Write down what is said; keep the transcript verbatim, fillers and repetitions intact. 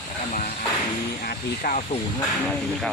แล้วก็มา R T R T เก้าสิบครับ R T